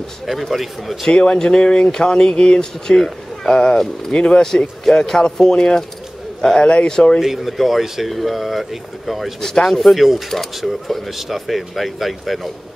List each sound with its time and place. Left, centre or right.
0.3 s speech: centre
1.0 s speech: left
4.1 s speech: left
4.4 s speech: centre; by 6.9 s left
6.9 s speech: centre
7.2 s speech: centre
9.4 s speech: centre
9.7 s speech: centre